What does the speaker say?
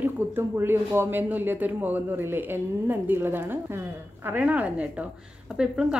ഒരു കുത്തും പുള്ളിയും കോമയൊന്നും ഇല്ലാത്തൊരു മുഖം എന്ന് പറയില്ലേ, എന്നെന്തിയുള്ളതാണ്. അറിയണ ആൾ തന്നെ കേട്ടോ. അപ്പോൾ എപ്പോഴും.